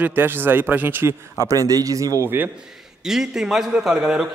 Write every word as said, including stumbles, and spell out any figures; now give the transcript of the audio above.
De testes aí pra gente aprender e desenvolver. E tem mais um detalhe, galera. Eu